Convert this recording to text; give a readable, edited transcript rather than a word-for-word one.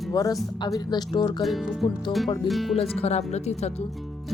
વરસ આવી રીતના સ્ટોર કરીને મૂકું તો પણ બિલકુલ જ ખરાબ નથી થતું.